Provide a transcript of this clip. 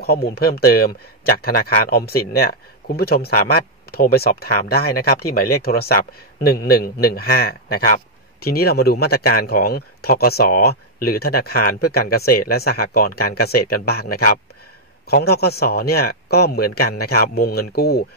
ข้อมูลเพิ่มเติมจากธนาคารออมสินเนี่ยคุณผู้ชมสามารถโทรไปสอบถามได้นะครับที่หมายเลขโทรศัพท์ 1115 นะครับทีนี้เรามาดูมาตรการของธกส.หรือธนาคารเพื่อการเกษตรและสหกรณ์การเกษตรกันบ้างนะครับ ของธกส.เนี่ยก็เหมือนกันนะครับวงเงินกู้